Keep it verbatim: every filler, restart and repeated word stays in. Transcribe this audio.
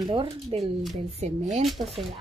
Del, del cemento será.